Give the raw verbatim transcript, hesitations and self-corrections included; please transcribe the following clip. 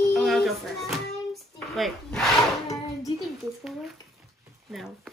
Oh, I'll go first. Wait. Do you think this will work? No.